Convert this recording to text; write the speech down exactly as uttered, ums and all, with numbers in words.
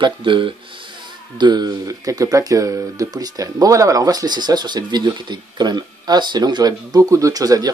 plaques de, de quelques plaques de polystyrène. Bon voilà, voilà, on va se laisser ça sur cette vidéo qui était quand même assez longue. J'aurais beaucoup d'autres choses à dire.